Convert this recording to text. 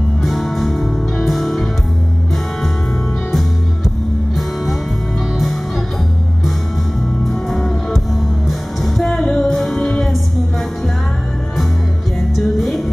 Tu pelo de espuma clara, el viento de.